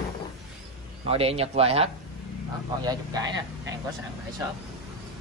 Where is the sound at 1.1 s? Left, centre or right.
Centre.